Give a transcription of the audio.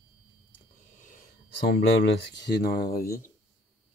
Semblable à ce qui est dans la vraie vie.